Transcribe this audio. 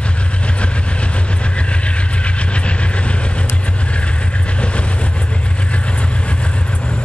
(no speech)